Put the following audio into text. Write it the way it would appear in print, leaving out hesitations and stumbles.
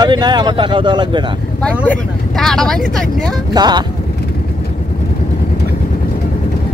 নাই, আমার টাকাও দেওয়া লাগবে না। না।